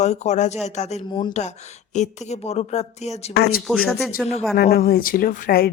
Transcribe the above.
করা যায় তাদের মনটা, এর থেকে বড় প্রাপ্তি আর জীবনে আজ প্রসাদের জন্য বানানো হয়েছিল ফ্রাইড।